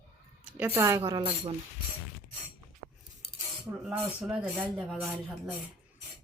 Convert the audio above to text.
এত আয় করা লাগবে না। লাউ ছোলা দিয়ে ডাল দিয়ে ভাজা হলে স্বাদ লাগে।